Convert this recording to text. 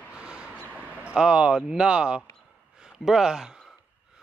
Oh, no. Bruh.